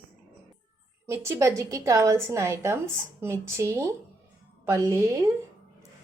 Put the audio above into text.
మిర్చి బజ్జీకి కావాల్సిన ఐటమ్స్: మిర్చి, పల్లీలు.